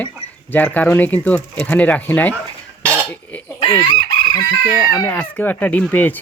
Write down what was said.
যার কারণে কিন্তু এখানে রাখি নাই। তো এই যে এখান থেকে আমি আজকেও একটা ডিম পেয়েছি।